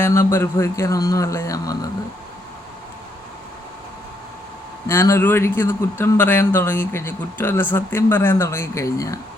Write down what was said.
പരിഭവിക്കാനൊന്നുമല്ല ഞാൻ വന്നത്. ഞാനൊരു വഴിക്ക് ഇത് കുറ്റം പറയാൻ തുടങ്ങിക്കഴിഞ്ഞാൽ, കുറ്റമല്ല സത്യം പറയാൻ തുടങ്ങിക്കഴിഞ്ഞാൽ.